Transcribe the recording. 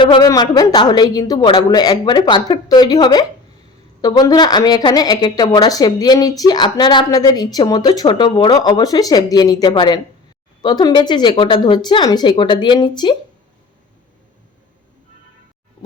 ভালোভাবে মাখবেন, তাহলেই কিন্তু বড়াগুলো একবারে পারফেক্ট তৈরি হবে। তো বন্ধুরা, আমি এখানে এক একটা বড়া শেপ দিয়ে নিচ্ছি। আপনারা আপনাদের ইচ্ছে মতো ছোট বড় অবশ্যই শেপ দিয়ে নিতে পারেন। প্রথম বেচে যে কটা ধরছে আমি সেই কটা দিয়ে নিচ্ছি।